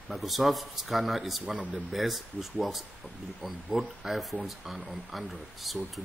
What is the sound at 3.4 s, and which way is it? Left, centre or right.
Speech, centre.